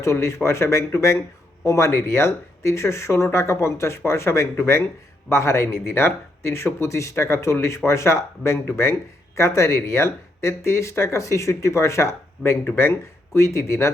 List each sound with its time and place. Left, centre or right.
0.0 s speech: left